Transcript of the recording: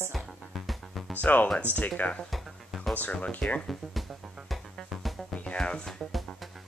So let's take a closer look here. We have